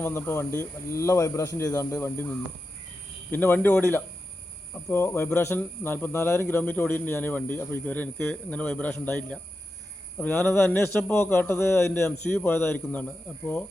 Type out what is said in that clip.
വന്നപ്പോൾ വണ്ടി നല്ല വൈബ്രേഷൻ ചെയ്താണ്ട് വണ്ടി നിന്നു. പിന്നെ വണ്ടി ഓടിയില്ല. അപ്പോൾ വൈബ്രേഷൻ 44,000 കിലോമീറ്റർ ഓടിയിട്ടുണ്ട് ഞാൻ ഈ വണ്ടി. അപ്പോൾ ഇതുവരെ എനിക്ക് ഇങ്ങനെ വൈബ്രേഷൻ ഉണ്ടായില്ല. അപ്പോൾ ഞാനത് അന്വേഷിച്ചപ്പോൾ കേട്ടത് അതിന്റെ MCU പോയതായിരിക്കുന്നതാണ്. അപ്പോൾ